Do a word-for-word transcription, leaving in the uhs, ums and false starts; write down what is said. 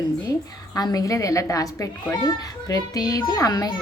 ఉంది, ఆ మిగిలేది ఎలా దాచిపెట్టుకోవాలి, ప్రతిదీ అమ్మే.